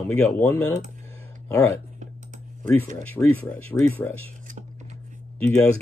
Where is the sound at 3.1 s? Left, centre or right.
Centre.